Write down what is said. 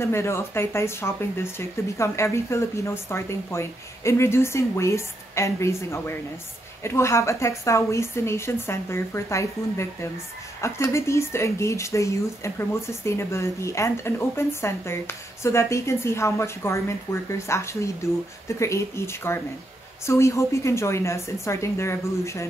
The middle of Taytay's shopping district to become every Filipino's starting point in reducing waste and raising awareness. It will have a textile waste donation center for typhoon victims, activities to engage the youth and promote sustainability, and an open center so that they can see how much garment workers actually do to create each garment. So we hope you can join us in starting the revolution.